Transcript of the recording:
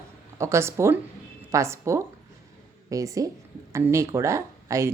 ఒక స్పూన్ పసుపు వేసి అన్నీ కూడా 5.